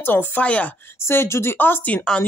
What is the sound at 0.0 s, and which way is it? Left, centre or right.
Speech, left.